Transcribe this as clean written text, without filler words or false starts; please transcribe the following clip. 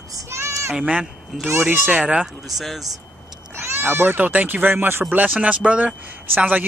Amen. Do what he said, huh? Do what he says. Alberto, thank you very much for blessing us, brother. Sounds like